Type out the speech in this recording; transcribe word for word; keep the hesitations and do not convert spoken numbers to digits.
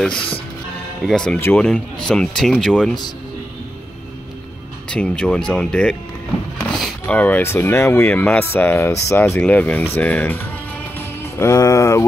We got some Jordan, some Team Jordans. Team Jordans on deck. All right, so now we in my size, size elevens, and uh,